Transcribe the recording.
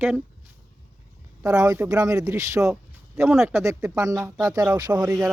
তারা হয়তো গ্রামের দৃশ্য তেমন একটা দেখতে পান না। তাছাড়াও শহরে যারা।